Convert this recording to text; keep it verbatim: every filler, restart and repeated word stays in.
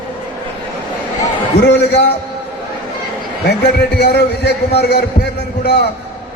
గురువులుగా వెంకటరెడ్డి గారు, విజయ్ కుమార్ గారి పేర్లను కూడా.